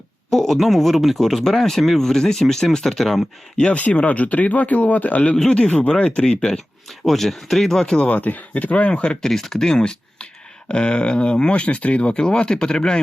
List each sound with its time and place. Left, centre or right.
0.3 s speech: centre
3.0 s speech: centre
3.8 s speech: left
7.0 s speech: centre
7.9 s speech: left
9.2 s speech: centre